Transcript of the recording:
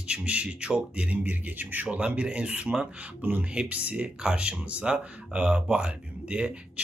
Geçmişi, çok derin bir geçmişi olan bir enstrüman. Bunun hepsi karşımıza bu albümde.